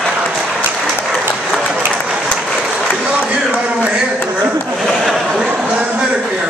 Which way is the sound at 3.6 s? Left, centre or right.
Right.